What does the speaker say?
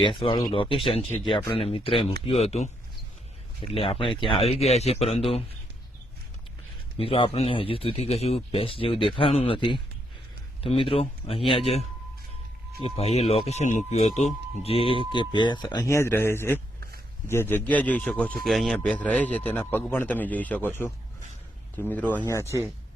ભેંસવાળું location છે જે આપણને મિત્રએ મૂક્યું હતું, એટલે આપણે ત્યાં આવી ગયા છીએ. પરંતુ મિત્રો, આપણને હજુ સુધી કશું ભેંસ જેવું દેખાણું નથી. તો મિત્રો, અહીંયા જ એ ભાઈએ લોકેશન મૂક્યું હતું જે કે ભેંસ અહીંયા જ રહે છે. જે જગ્યા જોઈ શકો છો કે અહીંયા ભેંસ રહે છે, તેના પગ પણ તમે જોઈ શકો છો જે મિત્રો અહીંયા છે.